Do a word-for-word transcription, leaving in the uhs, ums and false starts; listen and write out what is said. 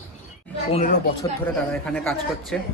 পনেরো বছর ধরে দাদা এখানে কাজ করছে।